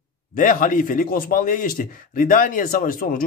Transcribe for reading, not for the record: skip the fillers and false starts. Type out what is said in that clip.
Ve halifelik Osmanlı'ya geçti. Ridaniye Savaşı sonucu